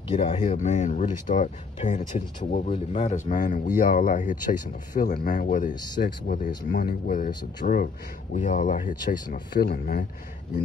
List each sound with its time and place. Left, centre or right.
0.1 s speech: left